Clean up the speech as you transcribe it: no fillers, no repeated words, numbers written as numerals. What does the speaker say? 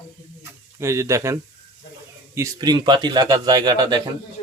এই যে দেখেন স্প্রিং পাতি লাগার জায়গাটা দেখেন।